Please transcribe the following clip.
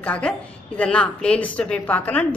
இதெல்லாம் பிளேலிஸ்ட்டை போய் பார்க்கலாம்.